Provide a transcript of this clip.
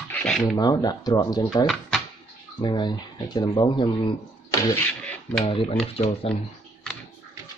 ដាក់នេះមកដាក់ទ្រាប់អញ្ចឹងទៅហ្នឹងហើយ។ ហើយជាដំបូងខ្ញុំរៀបអានេះចូលសិន។